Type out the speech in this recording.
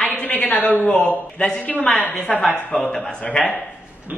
I get to make another rule. Let's just keep in mind that this affects both of us, okay?